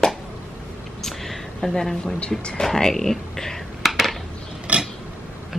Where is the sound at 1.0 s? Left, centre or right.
Centre.